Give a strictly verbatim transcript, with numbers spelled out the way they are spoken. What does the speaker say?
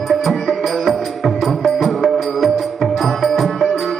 கிளிகள்.